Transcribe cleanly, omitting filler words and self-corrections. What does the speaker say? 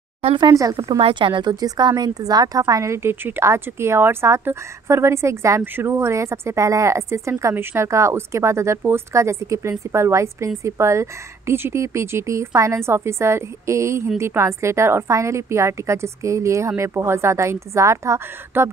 Hello friends, welcome to my channel. तो जिसका हमें इंतज़ार था, finally date sheet आ चुकी है और 7 फरवरी से एग्ज़ाम शुरू हो रहे हैं। सबसे पहला है असिस्टेंट कमिश्नर का, उसके बाद अदर पोस्ट का जैसे कि principal, vice principal, TGT, PGT, finance officer, AE Hindi translator और फाइनली पीआरटी का, जिसके लिए हमें बहुत ज़्यादा इंतज़ार था। तो अब